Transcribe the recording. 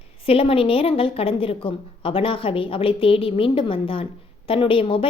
சில மணி நேரங்கள் கடந்திருக்கும். அவனாகவே அவளை தேடி மீண்டும் வந்தான். தன்னுடைய மொபைல்.